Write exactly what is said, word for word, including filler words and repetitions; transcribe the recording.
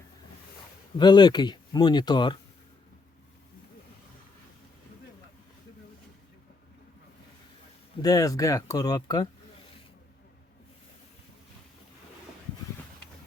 Великий монітор. Д С Г коробка.